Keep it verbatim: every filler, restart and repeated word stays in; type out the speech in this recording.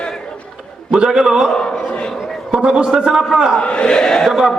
বোঝা গেল? কথা বুঝতেছেন আপনারা? জবাব।